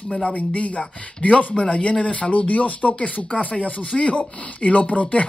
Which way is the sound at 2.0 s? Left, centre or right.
Left.